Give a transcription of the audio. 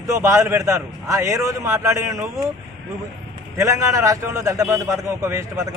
ఎంతో బాధలు పెడతారు. ఏ రోజు మాట్లాడిన నువ్వు తెలంగాణ రాష్ట్రంలో దళిత బంధు పథకం ఒక వేస్ట్ పథకం.